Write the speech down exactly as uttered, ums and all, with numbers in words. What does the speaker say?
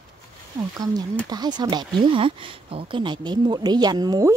Ôi, công nhận trái sao đẹp dữ hả? Ồ, cái này để mua để dành muối.